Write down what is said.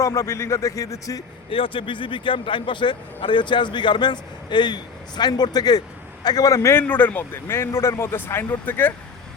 আমরা বিল্ডিংটা দেখিয়ে দিচ্ছি। এই হচ্ছে বিজিবি ক্যাম্প ডাইন পাশে, আর এই হচ্ছে এসবি গার্মেন্টস। এই সাইনবোর্ড থেকে একেবারে মেইন রোডের মধ্যে সাইনবোর্ড থেকে।